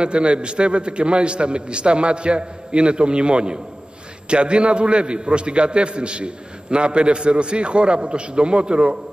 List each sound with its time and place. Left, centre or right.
0.0 s a man's voice: right